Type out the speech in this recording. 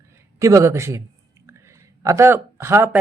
ती बघा कशी आहे. आता हा.